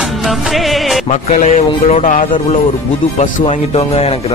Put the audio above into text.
மக்களே, உங்களோட ஆதரவுல ஒரு புது பஸ் வாங்கிட்டோங்க. எனக்கு.